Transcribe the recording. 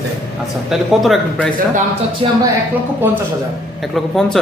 আচ্ছা, তাহলে কত রাখবেন প্রাইসটা? দাম চাচ্ছি আমরা 1,50,000। 1,50,000।